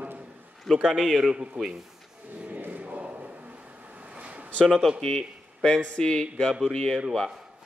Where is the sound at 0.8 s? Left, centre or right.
Centre.